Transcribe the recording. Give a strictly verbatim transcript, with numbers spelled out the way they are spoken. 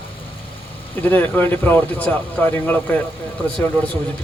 ഇതിന് വേണ്ടി പ്രവർത്തിച്ച കാര്യങ്ങളൊക്കെ പ്രസിഡന്റോട് സൂചിപ്പിച്ചു.